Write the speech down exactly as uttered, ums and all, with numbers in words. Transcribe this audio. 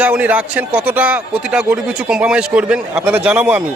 উনি রাখছেন, কতটা প্রতিটা গরু পিছু কম্প্রোমাইজ করবেন আপনাদের জানাবো আমি।